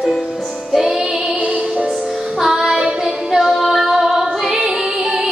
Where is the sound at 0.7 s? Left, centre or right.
Centre.